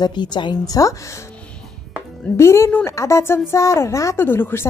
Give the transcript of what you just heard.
जति चाहिन्छ। बिरे नुन आधा चम्चा र रातो धुलो खुर्सानी।